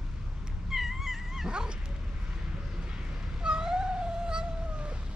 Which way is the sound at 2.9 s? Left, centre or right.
Right.